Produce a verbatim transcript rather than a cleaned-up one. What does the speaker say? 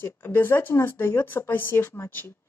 Обязательно сдается посев мочи.